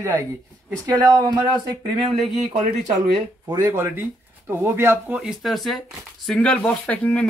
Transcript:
जाएगी। इसके अलावा हमारे पास एक प्रीमियम लेगी क्वालिटी चालू है, 4A quality, तो वो भी आपको इस तरह से single box packing में।